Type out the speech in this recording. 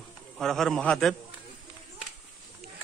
Har Har Mahadev.